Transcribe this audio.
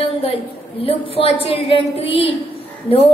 Jungle, look for children to eat. No.